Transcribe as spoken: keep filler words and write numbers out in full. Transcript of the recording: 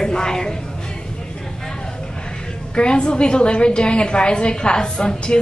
Meyer. Grams will be delivered during advisory classes on Tuesday.